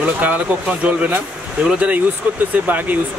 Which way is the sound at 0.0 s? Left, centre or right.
Right.